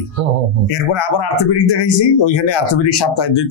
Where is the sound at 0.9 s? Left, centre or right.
Left.